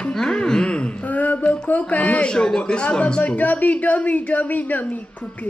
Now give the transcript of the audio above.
I'm a cookie. I'm not sure what this one's called. Dummy, dummy, dummy, dummy cookie.